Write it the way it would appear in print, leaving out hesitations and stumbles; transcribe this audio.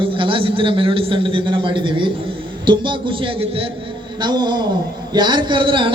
ಕಲಾಸಿಂಚನ melodies ತಂಡದಿಂದ ಮಾಡಿದ್ದೀವಿ. ತುಂಬಾ ಖುಷಿ ಆಗುತ್ತೆ. ನಾವು ಯಾರು ಕರೆದ್ರೆ ಹಣ.